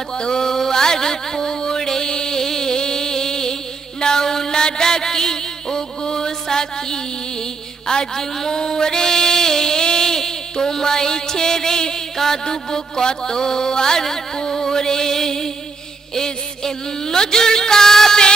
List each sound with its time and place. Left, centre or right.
0.2 s a sound: centre
4.0 s mantra: centre
8.5 s music: left
12.2 s mantra: centre
14.0 s music: centre
16.2 s a sound: centre